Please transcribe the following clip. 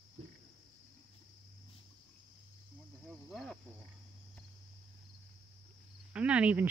What the hell was that for? I'm not even